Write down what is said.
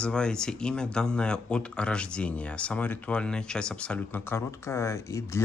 Называете имя, данное от рождения. Сама ритуальная часть абсолютно короткая и для